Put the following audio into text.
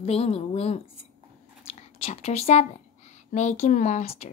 Vinny wins. Chapter 7. Making Monsters.